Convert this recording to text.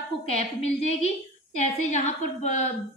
आपको कैप मिल जाएगी। ऐसे यहाँ पर।